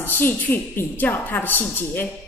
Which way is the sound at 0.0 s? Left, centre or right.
Left.